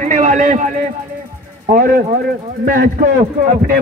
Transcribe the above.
वाले और मैच को अपने।